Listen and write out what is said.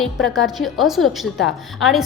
एक प्रकारची असुरक्षितता आणि.